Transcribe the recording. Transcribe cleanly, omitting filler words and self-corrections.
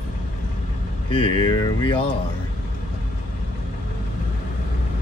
Here we are.